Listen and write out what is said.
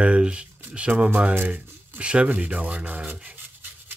As some of my $70 knives.